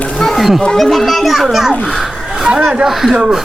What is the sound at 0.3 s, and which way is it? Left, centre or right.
Children playing, centre.